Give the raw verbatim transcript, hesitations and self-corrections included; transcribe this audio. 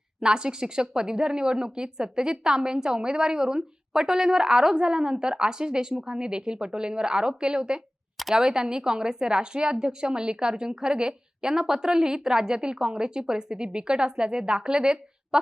नाशिक शिक्षक पदवीधर निवडणुकीत सत्यजित तांबेंच्या उमेदवारीवरून पटोलेंवर आरोप झाल्यानंतर आशिष देशमुखांनी देखील पटोलेंवर आरोप केले होते. यावेळी त्यांनी काँग्रेसचे राष्ट्रीय अध्यक्ष मल्लिकार्जुन खरगे यांना पत्र लिहित राज्यातील काँग्रेसची परिस्थिती बिकट असल्याचे दाखले देत.